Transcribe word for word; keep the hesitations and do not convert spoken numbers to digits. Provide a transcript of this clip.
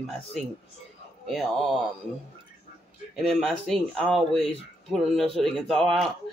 My sink. And um, and in my sink, I always put them there so they can thaw out.